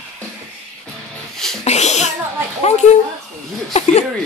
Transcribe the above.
Thank you. He looks furious.